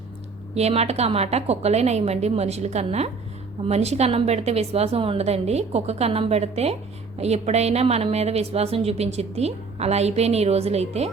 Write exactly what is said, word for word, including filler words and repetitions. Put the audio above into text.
ఏ మాటకు ఆ మాట, కుక్కలే నయమండి మనుషుల కన్నా. మనిషికి అన్నం పెడితే విశ్వాసం ఉండదండి, కుక్కకు అన్నం పెడితే ఎప్పుడైనా మన మీద విశ్వాసం చూపించిద్ది. అలా అయిపోయినాయి ఈ రోజులైతే.